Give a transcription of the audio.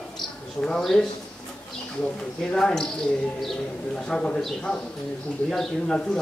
El sobrado es lo que queda entre las aguas del tejado. En el cumbrial tiene una altura.